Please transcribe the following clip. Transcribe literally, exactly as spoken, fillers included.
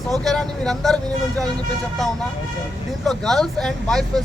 సౌకర్యాన్ని మీరందరూ వినియోగించాలని చెప్పి చెప్తా ఉన్నా. దీంట్లో girls and boys.